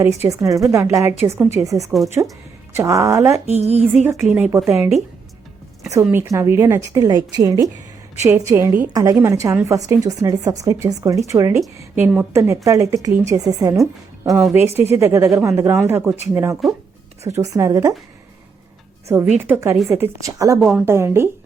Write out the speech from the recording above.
Curries చేసుకునేటప్పుడు దాంట్లో add చేసుకొని చేసేసుకోవచ్చు. చాలా ఈజీగా క్లీన్ అయిపోతాయండి. సో మీకు నా వీడియో నచ్చితే లైక్ చేయండి, షేర్ చేయండి. అలాగే మన channel first time చూస్తున్నట్టు సబ్స్క్రైబ్ చేసుకోండి. చూడండి, నేను మొత్తం నెత్తాళ్ళు అయితే క్లీన్ చేసేసాను. వేస్టేజ్ దగ్గర దగ్గర 100 గ్రాముల దాకా వచ్చింది నాకు. సో చూస్తున్నారు కదా. సో వీటితో కర్రీస్ అయితే చాలా బాగుంటాయండి.